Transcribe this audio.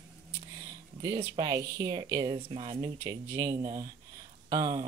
This right here is my Neutrogena.